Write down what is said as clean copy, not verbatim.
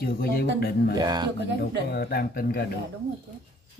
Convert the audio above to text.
Chưa có giấy quyết định mà. Dạ. Mình đâu Chưa có giấy quyết định. có đăng tin ra được. Dạ, đúng rồi chú.